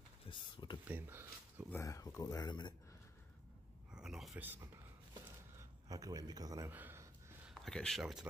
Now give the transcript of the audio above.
This would have been up there. We'll go up there in a minute. An office, man. I'll go in because I know I get shouted at.